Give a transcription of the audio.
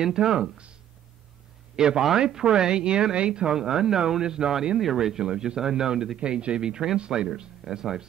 In tongues. If I pray in a tongue unknown is not in the original. It's just unknown to the KJV translators, as I've